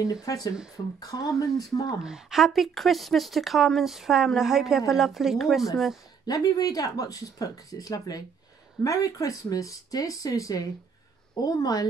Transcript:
In a present from Carmen's mum. Happy Christmas to Carmen's family. I hope you have a lovely Christmas. Let me read out what she's put because it's lovely. Merry Christmas, dear Susie. All my